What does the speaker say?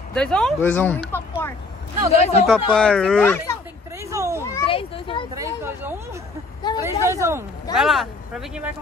2 ou 1? 2 a 1. Ímpar. Não, 2 ou 1. Ímpar. Tem 3 ou 1. 3, 2, 1. 3, 2, 1. 3, 2, 1. Vai lá, pra ver quem vai.